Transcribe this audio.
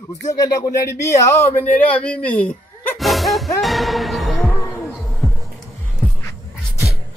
Usije kaenda kuniharibia. Oh, umenielewa mimi.